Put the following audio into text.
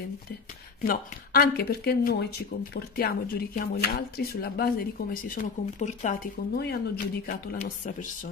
No, anche perché noi ci comportiamo e giudichiamo gli altri sulla base di come si sono comportati con noi e hanno giudicato la nostra persona.